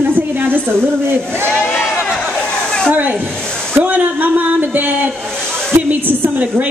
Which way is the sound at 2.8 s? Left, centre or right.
Right.